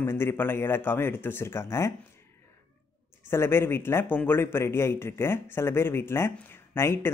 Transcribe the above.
முந்திரி பழம், ஏலக்காவும் எடுத்து வச்சுருக்காங்க. சில பேர் வீட்டில் பொங்கலும் இப்போ ரெடி ஆகிட்டுருக்கு. சில பேர் வீட்டில் நைட்டு.